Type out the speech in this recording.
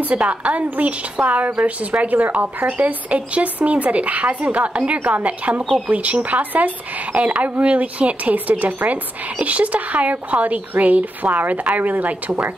About unbleached flour versus regular all-purpose, it just means that it hasn't undergone that chemical bleaching process, and I really can't taste a difference. It's just a higher quality grade flour that I really like to work